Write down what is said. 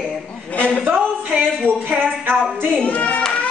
And those hands will cast out demons.